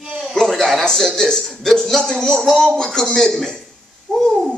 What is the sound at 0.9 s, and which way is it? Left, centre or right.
Speech, centre.